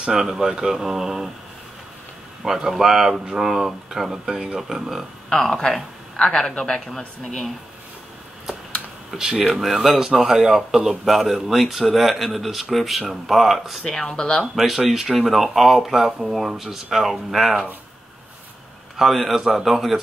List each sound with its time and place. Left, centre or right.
0.1 s speech: centre
2.4 s speech: centre
5.3 s a woman's voice: centre
7.2 s speech: centre
9.1 s speech: centre
13.8 s speech: centre
14.5 s speech: centre
18.9 s speech: centre